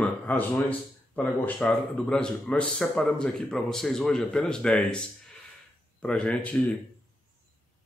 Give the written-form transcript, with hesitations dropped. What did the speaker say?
Razões para gostar do Brasil. Nós separamos aqui para vocês hoje apenas 10, para a gente.